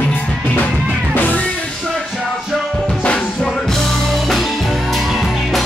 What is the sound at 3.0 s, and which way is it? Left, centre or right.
Music, centre.